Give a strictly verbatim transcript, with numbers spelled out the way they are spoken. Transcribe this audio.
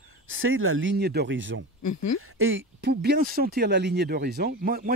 C'est la ligne d'horizon. Mhm. Et pour bien sentir la ligne d'horizon, moi, moi.